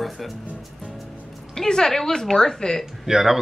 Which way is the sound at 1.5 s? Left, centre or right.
Left.